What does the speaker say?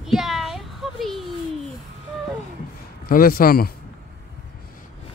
Yay, hoppity. Hallo samen.